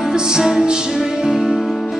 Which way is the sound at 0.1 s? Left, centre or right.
Right.